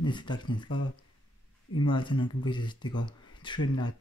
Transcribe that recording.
Jest tak nie stało. I moja cena jest tylko 3 na.